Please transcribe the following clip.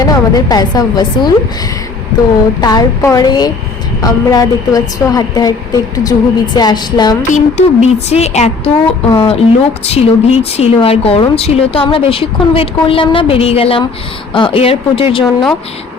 আমাদের পয়সা ওসুল। তো তারপরে আমরা দেখতে পাচ্ছ হাঁটতে হাঁটতে একটু জুহু বিচে আসলাম, কিন্তু বিচে এত লোক ছিল, ভিড় ছিল আর গরম ছিল, তো আমরা বেশিক্ষণ ওয়েট করলাম না, বেরিয়ে গেলাম এয়ারপোর্টের জন্য।